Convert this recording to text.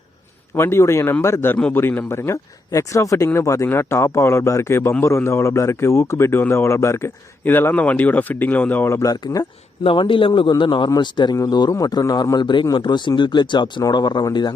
வண்டியுடைய number Dharmapuri நம்பருங்க. Extra ஃபிட்டிங்னு பார்த்தீங்கன்னா top அவைலபிளாக இருக்குது, பம்பர் வந்து அவைலபிளாக இருக்குது, ஊக்கு பெட் வந்து அவைலபிளாக இருக்குது. இதெல்லாம் இந்த வண்டியோட ஃபிட்டிங்கில் வந்து அவைலபிளாக இருக்குங்க. இந்த வண்டியில் உங்களுக்கு வந்து நார்மல் ஸ்டேரிங் வந்து வரும் மற்றும் நார்மல் பிரேக் மற்றும் சிங்கிள் கிளச் ஆப்ஷனோட வர்ற வண்டி தாங்க.